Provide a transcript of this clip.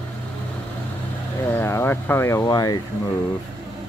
Yeah, that's probably a wise move.